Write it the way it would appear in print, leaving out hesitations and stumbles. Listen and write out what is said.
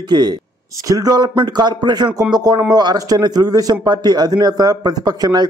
Skill development corporation కుంభకోణంలో అరెస్టైన Telugu Desam party అధినేత, ప్రతిపక్ష నాయకుడు.